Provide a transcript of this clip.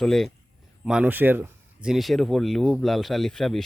আসলে মানুষের জিনিসের উপর লোভ লালসা লিপ্সা বেশি।